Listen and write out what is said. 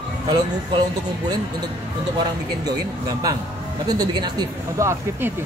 Kalau untuk ngumpulin, untuk orang bikin join gampang. Tapi untuk bikin aktif. Untuk aktifnya itu.